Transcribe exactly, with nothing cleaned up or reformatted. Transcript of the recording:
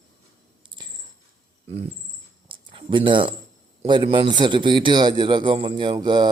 പിന്നെ വരുമാന സർട്ടിഫിക്കറ്റ് ഹാജരാക്കാൻ പറഞ്ഞ ആൾക്ക്.